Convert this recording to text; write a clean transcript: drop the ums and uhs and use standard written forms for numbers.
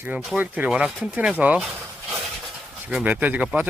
지금 포획틀이 워낙 튼튼해서 지금 멧돼지가 빠져.